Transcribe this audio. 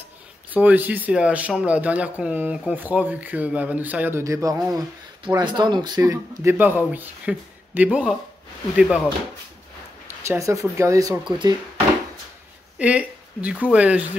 Ça ici, c'est la chambre, la dernière qu'on fera, vu que va nous servir de débarras pour l'instant. Donc c'est débarras, oui. Déborah ou débarras. Tiens, ça faut le garder sur le côté. Et du coup, ouais,